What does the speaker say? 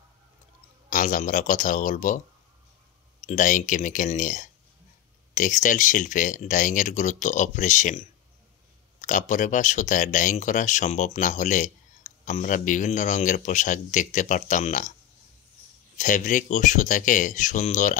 আজ আমরা কথা বলবো ডাইং কেমিক্যাল নিয়ে। টেক্সটাইল শিল্পে ডাইংয়ের গুরুত্ব অপরিসীম। কাপড়ে বা সুতায় ডাইং করা সম্ভব না হলে আমরা বিভিন্ন রঙের পোশাক দেখতে পারতাম না। ফ্যাব্রিক ও সুতাকে সুন্দর।